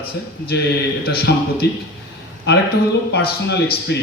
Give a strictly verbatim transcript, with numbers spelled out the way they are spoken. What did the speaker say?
আছে যে এটা সাম্প্রতিক। আরেকটা হলো পার্সোনাল এক্সপিরিয়েন্স।